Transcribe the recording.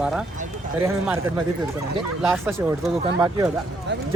12, तरी आम्ही मार्केटमध्ये फिरतो, म्हणजे लास्टचा शेवटचं दुकान बाकी होता.